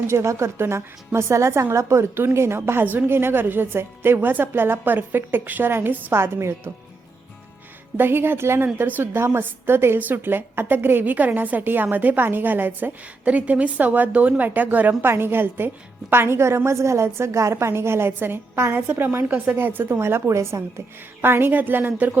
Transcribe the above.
जेव्हा करतो ना, मसाला चांगला परतून घेणं, भाजून घेणं गरजेचं आहे, तेव्हाच आपल्याला परफेक्ट टेक्स्चर आणि स्वाद मिळतो. दही घातल्यानंतर सुद्धा मस्त तेल सुटलं आहे. आता ग्रेव्ही करण्यासाठी यामध्ये पाणी घालायचं आहे. तर इथे मी 2.25 वाट्या गरम पाणी घालते. पाणी गरमच घालायचं, गार पाणी घालायचं नाही. पाण्याचं प्रमाण कसं घ्यायचं तुम्हाला पुढे सांगते. पाणी घातल्यानंतर.